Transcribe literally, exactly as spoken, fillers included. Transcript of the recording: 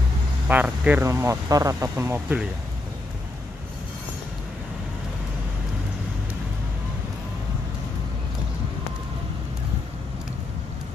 Parkir motor ataupun mobil ya.